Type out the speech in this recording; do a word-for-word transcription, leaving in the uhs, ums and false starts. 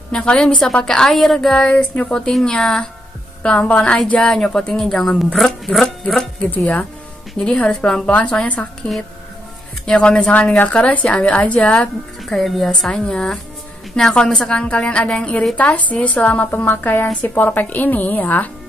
Nah, kalian bisa pakai air guys nyopotinnya. Pelan-pelan aja nyopotinnya, jangan bret bret bret gitu ya. Jadi harus pelan-pelan soalnya sakit. Ya kalau misalkan nggak keras ya ambil aja kayak biasanya. Nah, kalau misalkan kalian ada yang iritasi selama pemakaian si Porepack ini ya,